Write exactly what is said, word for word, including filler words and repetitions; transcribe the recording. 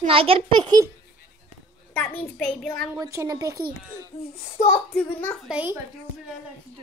Can I get a bicky? That means baby language in a bicky. Stop doing that, babe.